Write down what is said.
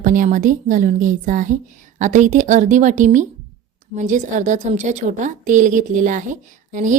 आपण यामध्ये घालून घ्यायचं आहे. आता इथे अर्धी वाटी मी म्हणजेच अर्धा चमचा छोटा तेल घेतलेला आहे आणि हे.